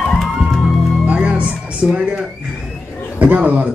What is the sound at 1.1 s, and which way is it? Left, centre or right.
Music, centre.